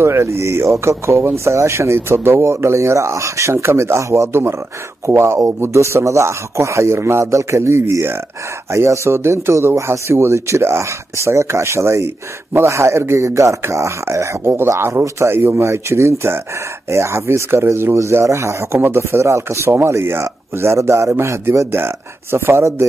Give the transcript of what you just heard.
Celiyey oo ka kooban 97 dhalinyaro ah, shan ka mid ah waa dumar, kuwaa oo muddo sannado ah ku xayirnaa dalka Liibiya, ayaa soo deyntooda waxaa si wada jir ah isaga kaashaday madaxa ergeyga gaarka ah ee xuquuqda caruurta iyo muhaajiriinta ee xafiiska ra-iisul wasaaraha xukuumadda federaalka Soomaaliya, wasaaradda arrimaha dibadda, safaaradda.